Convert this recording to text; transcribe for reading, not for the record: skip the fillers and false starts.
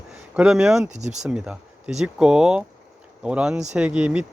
그러면 뒤집습니다. 뒤집고 노란색이 밑.